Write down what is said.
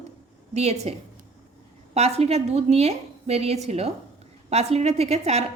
দিয়েছে। 5 লিটার দুধ নিয়ে বেরিয়েছিল। 5 লিটার থেকে 4।